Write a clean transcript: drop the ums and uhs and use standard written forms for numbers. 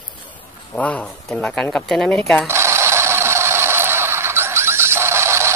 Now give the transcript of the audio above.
Wow, tembakan Kapten Amerika.